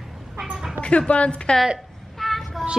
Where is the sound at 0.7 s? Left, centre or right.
Left.